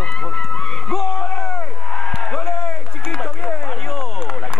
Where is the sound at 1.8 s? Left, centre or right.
Centre.